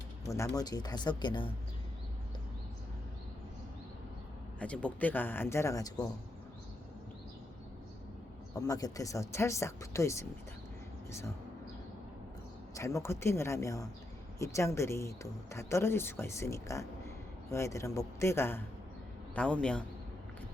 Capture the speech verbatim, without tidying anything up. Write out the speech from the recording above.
뭐 나머지 다섯 개는 아직 목대가 안 자라가지고 엄마 곁에서 찰싹 붙어 있습니다. 그래서 잘못 커팅을 하면 잎장들이 또 다 떨어질 수가 있으니까 이 아이들은 목대가 나오면.